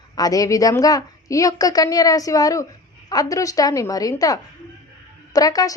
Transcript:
అదేవిధంగా ఈ యొక్క కన్యరాశి వారు అదృష్టాన్ని మరింత ప్రకాశ.